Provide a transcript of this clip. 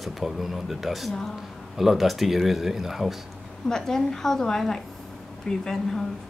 The problem, no? The dust. Yeah. A lot of dusty areas in the house. But then how do I like prevent her?